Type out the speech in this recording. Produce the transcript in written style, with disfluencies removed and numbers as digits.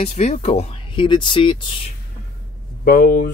Nice vehicle. Heated seats, Bose.